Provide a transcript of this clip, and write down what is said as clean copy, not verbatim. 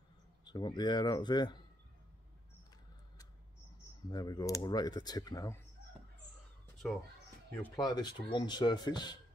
So we want the air out of here. And there we go, we're right at the tip now. So you apply this to one surface.